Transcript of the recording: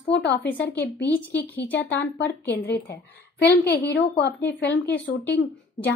Officer के बीच की खींचातान पर केंद्रित है। फिल्म के हीरो को अपनी फिल्म की शूटिंग।